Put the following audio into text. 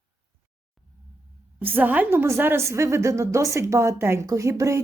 В загальному зараз виведено досить багатенько гібридів.